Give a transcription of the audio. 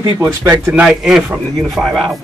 People expect tonight and from the Unifying album?